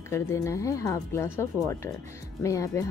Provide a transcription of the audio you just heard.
कर देना है half glass of water. मैं यहाँ पे।